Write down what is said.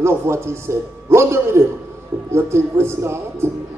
Love what he said. Run the rhythm. You think we start?